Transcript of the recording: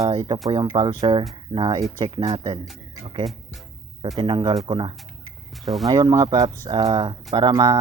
Ito po yung pulser na i-check natin. Okay? So tinanggal ko na. So ngayon mga paps, para